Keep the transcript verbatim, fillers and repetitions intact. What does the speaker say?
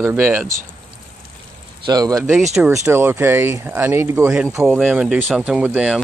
Other beds. So, but these two are still okay. I need to go ahead and pull them and do something with them.